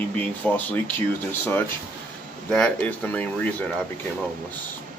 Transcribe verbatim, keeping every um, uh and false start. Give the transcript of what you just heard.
Being falsely accused and such. That is the main reason I became homeless.